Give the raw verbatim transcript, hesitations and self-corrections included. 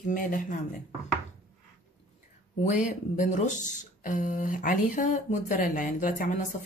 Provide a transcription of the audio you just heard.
الكمية اللي إحنا عاملينها. وبنرش آه عليها موتزاريلا. يعني دلوقتي عملنا صف.